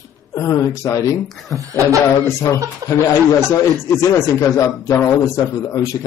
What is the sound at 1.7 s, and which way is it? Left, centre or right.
Speech, right.